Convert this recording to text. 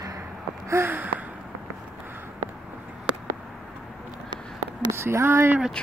You see, I